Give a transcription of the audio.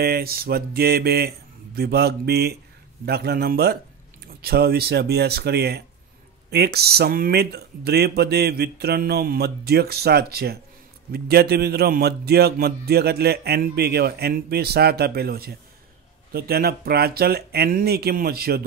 સ્વાધ્યાય 2, વિભાગ બી, દાખલા નંબર 6 વિશે અભ્યાસ કરીએ. એક સંમિત દ્વિપદી વિતરણનો મધ્યક 7 છે. વિદ્યાર્થી મિત્રો, મધ્યક એટલે એનપી કહેવાય. એનપી 7 આપેલો છે, તો તેના પ્રાચલ એનની કિંમત શોધો.